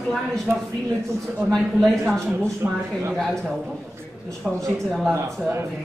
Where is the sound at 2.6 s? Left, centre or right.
Right.